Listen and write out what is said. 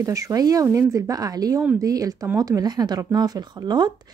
كده شوية، وننزل بقى عليهم بالطماطم اللي إحنا ضربناها في الخلاط.